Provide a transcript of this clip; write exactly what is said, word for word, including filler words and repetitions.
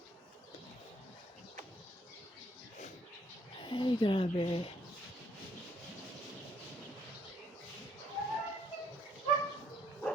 Ay, grabe.